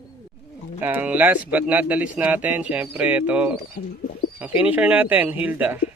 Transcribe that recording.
Ang last but not the least natin, syempre ito, ang finisher natin, Hilda.